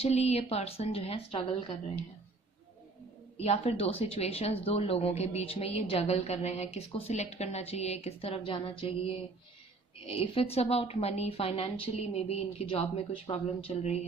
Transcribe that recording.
ये पर्सन जो है स्ट्रगल कर रहे हैं, या फिर दो सिचुएशंस, दो लोगों के बीच में ये जगल कर रहे हैं, किसको सिलेक्ट करना चाहिए, किस तरफ जाना चाहिए। If it's about money, financially maybe इनकी जॉब में कुछ प्रॉब्लम चल रही है।